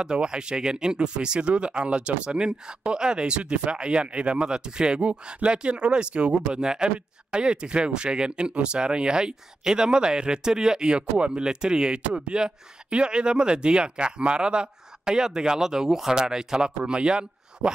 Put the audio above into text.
Hadda waxay sheegeen in dhufaysyadooda aan la jabsanin oo aad ay isu difaacayaan ciidamada Tigreegu, laakiin culayska ugu badnaa abid ayay Tigreegu sheegeen in uu saaran yahay ciidamada Eritrea iyo kuwa militariga Etoobiya iyo ciidamada deegaanka Axmaarada ayaa dagaalada ugu qadhaadh ay kala kulmayaan.